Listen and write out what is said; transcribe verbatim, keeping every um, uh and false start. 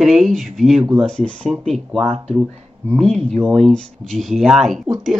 três vírgula sessenta e quatro milhões de reais. O